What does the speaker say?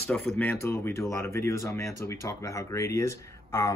Stuff with Mantle. We do a lot of videos on Mantle. We talk about how great he is.